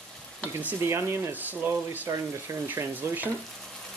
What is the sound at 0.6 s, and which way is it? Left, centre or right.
Speech, right.